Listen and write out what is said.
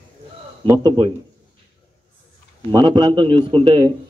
మొత్తం పోయింది. మన ప్రాంతం చూసుకుంటే.